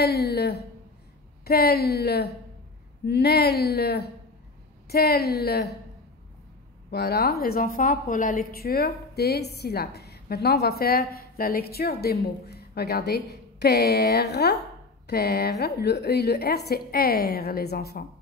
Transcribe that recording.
L, pelle, nel, tel. Voilà, les enfants, pour la lecture des syllabes. Maintenant, on va faire la lecture des mots. Regardez, père, père, le E et le R, c'est R, les enfants.